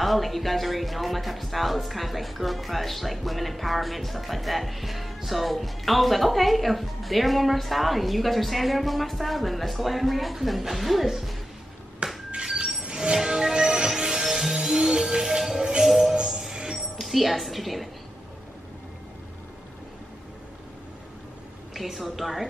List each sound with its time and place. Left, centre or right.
0.0 s speech: centre
12.0 s a sound: right
12.8 s music: right
16.7 s music: centre
21.7 s speech: centre